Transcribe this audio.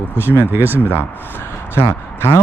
보시면 되겠습니다. 자, 다음.